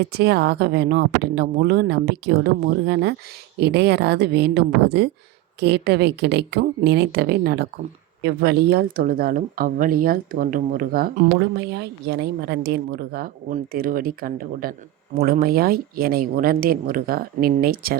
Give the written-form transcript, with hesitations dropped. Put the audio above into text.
கிடைச்சே ஆக வேணும் அப்படின்ற முழு நம்பிக்கையோடு முருகனை இடையறாது வேண்டும் போது கேட்டவை கிடைக்கும், நினைத்தவை நடக்கும். எவ்வழியால் தொழுதாலும் அவ்வழியால் தோன்றும் முருகா. முழுமையாய் எனை மறந்தேன் முருகா உன் திருவடி கண்டவுடன். முழுமையாய் எனை உணர்ந்தேன் முருகா நின்னைச்.